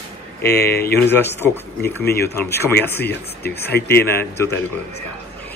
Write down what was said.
米沢しつこく肉メニューを頼む。しかも安いやつっていう最低な状態でございますが。